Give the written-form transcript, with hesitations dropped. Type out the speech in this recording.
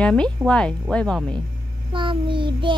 Yummy? Why? Why, mommy? Mommy.